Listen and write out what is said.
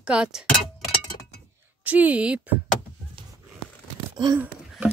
Cut. Cheap.